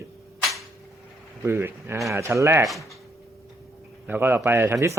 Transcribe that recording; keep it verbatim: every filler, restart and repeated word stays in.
ปืดอ่าชั้นแรก แล้วก็ต่อไปชั้นที่